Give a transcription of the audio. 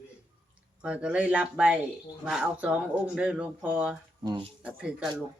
ข้อยก็เลยรับไว้ว่าเอาสององค์เด้อหลวงพ่อ ก็ถือกับหลวง